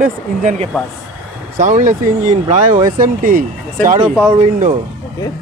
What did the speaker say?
Engine के पास। Soundless engine, Brio SMT, चारों power window. Okay.